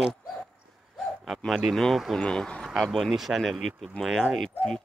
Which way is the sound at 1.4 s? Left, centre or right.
Centre.